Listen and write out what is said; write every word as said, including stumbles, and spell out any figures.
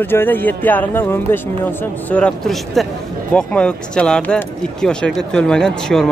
Bir joyda yetti yarimdan o'n besh million so'm so'rab turishibdi. Boqma ho'kizchalarda ikki yoshga to'lmagan tish yorma.